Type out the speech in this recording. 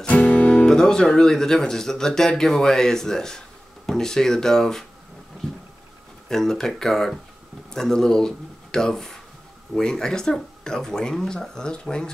But those are really the differences. The dead giveaway is this. When you see the dove in the pickguard and the little dove wing, I guess they're dove wings. Are those wings?